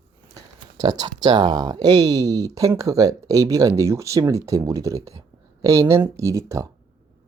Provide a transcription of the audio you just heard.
자, 찾자. A 탱크가 AB가 있는데 60리터의 물이 들어있대요. A는 2리터.